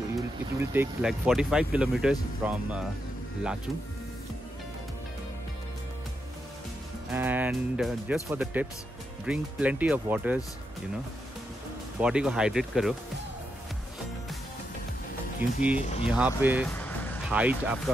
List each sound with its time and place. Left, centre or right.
0.6 s speech: centre
7.1 s speech: centre
12.0 s speech: centre
15.4 s speech: centre
16.7 s vehicle: centre
17.3 s speech: centre